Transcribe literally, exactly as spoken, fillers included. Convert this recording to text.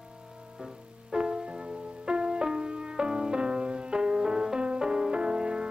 (no speech)